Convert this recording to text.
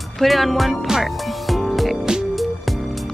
Put it on one part. Okay.